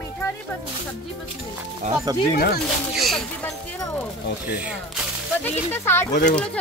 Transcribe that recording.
मीठा नहीं पसंद, सब्जी पसंद है। हाँ सब्जी ना, सब्जी बनती है ना वो। ओके। पता कितना 60 रुपए किलो।